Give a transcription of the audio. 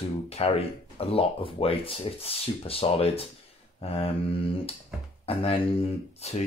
To carry a lot of weight. It's super solid. And then to